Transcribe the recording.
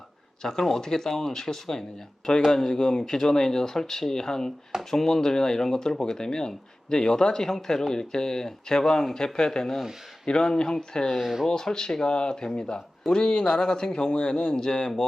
자, 그럼 어떻게 다운을 시킬 수가 있느냐? 저희가 지금 기존에 이제 설치한 중문들이나 이런 것들을 보게 되면 이제 여닫이 형태로 이렇게 개방, 개폐되는 이런 형태로 설치가 됩니다. 우리나라 같은 경우에는 이제 뭐